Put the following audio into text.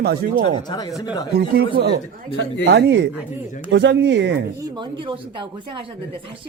마시고 잘하겠습니다. 굴굴 아니 의장님. 이 먼 길 오신다고 고생하셨는데 사실.